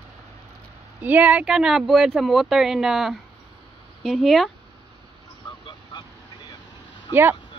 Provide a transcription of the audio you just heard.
Yeah, I can boil some water in here. Yep.